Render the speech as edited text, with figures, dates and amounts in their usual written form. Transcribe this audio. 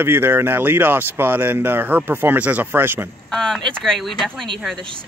Of you there in that leadoff spot and her performance as a freshman. It's great. We definitely need her this